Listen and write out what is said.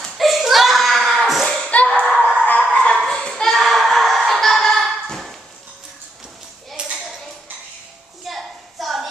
Yeah, what's up, man?